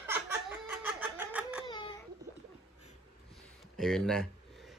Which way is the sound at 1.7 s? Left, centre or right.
Centre.